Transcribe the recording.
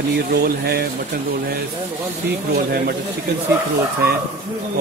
Paneer role है, mutton role है, सीख रोल है, mutton chicken सीख रोल्स हैं।